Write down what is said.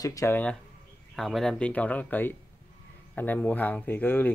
Sức chơi nha. Hàng bên em tuyển chọn rất là kỹ. Anh em mua hàng thì cứ liên.